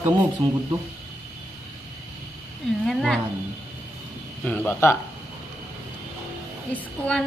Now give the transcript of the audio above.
Ka-moves mo gud to. Nga na. One. Bata. Iskuan.